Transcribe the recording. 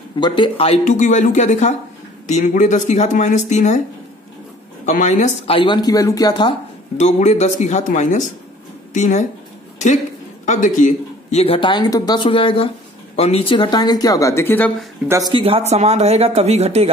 बटे I2 की value क्या देखा, 3 गुणे 10 की घात -3 है, और माइनस I1 की वैल्यू क्या था, 2 गुणे 10 की घात -3 है। ठीक, अब देखिए ये घटाएंगे तो 10 हो जाएगा और नीचे घटाएंगे क्या होगा, देखिए जब 10 की घात समान रहेगा तभी घटेगा।